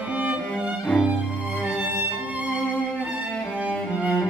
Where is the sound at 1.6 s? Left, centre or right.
Centre.